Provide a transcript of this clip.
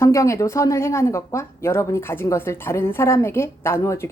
성경에도 선을 행하는 것과 여러분이 가진 것을 다른 사람에게 나누어 주기.